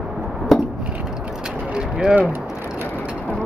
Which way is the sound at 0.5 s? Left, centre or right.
Centre.